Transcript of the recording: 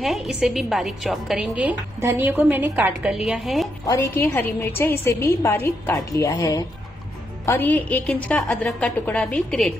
है, इसे भी बारीक चॉप करेंगे। धनिया को मैंने काट कर लिया है और एक ये हरी मिर्च है, इसे भी बारीक काट लिया है। और ये 1 इंच का अदरक का टुकड़ा भी ग्रेट।